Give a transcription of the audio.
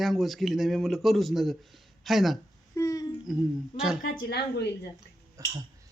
आंघोळच केली नाही, मी म्हणलं करूच न हाय ना. चल. मार खाची आंघोळीला जा. हा.